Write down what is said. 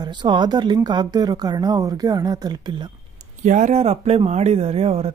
So Aadhaar link ಆಗದೇ ಇರೋ ಕಾರಣ ಅವ್ರಿಗೆ ಹಣ ತಲುಪಿಲ್ಲ. ಯಾರ್ಯಾರು ಅಪ್ಲೈ ಮಾಡಿದ್ದಾರೆ ಅವರ.